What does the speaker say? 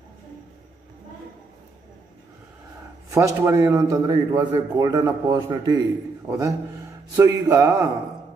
First one ಏನು ಅಂತಂದರೆ, it was a golden opportunity, ಹೌದಾ? ಸೊ ಈಗ.